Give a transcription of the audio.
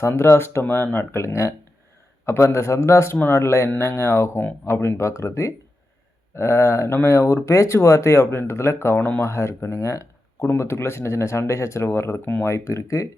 சந்திராஷ்டம நாட்களுங்க. அப்போ அந்த சந்திராஷ்டம நாளில் என்னங்க ஆகும் அப்படின்னு பார்க்குறது, நம்ம ஒரு பேச்சுவார்த்தை அப்படின்றதுல கவனமாக இருக்கணுங்க. குடும்பத்துக்குள்ளே சின்ன சின்ன சண்டை சச்சரவு வர்றதுக்கும் வாய்ப்பு இருக்குது.